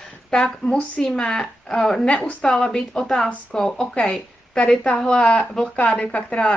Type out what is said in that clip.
Tak musíme neustále být otázkou, OK, tady tahle vlhká deka, která